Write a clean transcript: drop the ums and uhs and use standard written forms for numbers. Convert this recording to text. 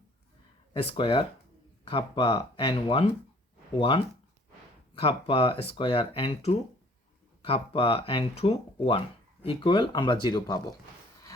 Square kappa n one one kappa square n two kappa n two one equal আমরা zero পাবো।